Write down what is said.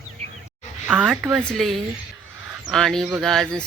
8 वाजले आणि बघा अजून.